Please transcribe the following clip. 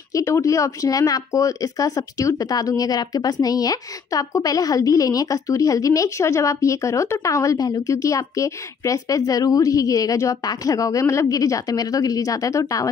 ये totally optional है, मैं आपको इसका सब्स्टिट्यूट बता दूंगी अगर आपके पास नहीं है तो। आपको पहले हल्दी लेनी है, कस्तूरी हल्दी। मेक श्योर जब आप ये करो तो टॉवल पहनो, क्योंकि आपके ड्रेस पे ज़रूर ही गिरेगा जो आप पैक लगाओगे, मतलब गिर जाता है, मेरा तो गिर ही जाता है, तो टॉवल।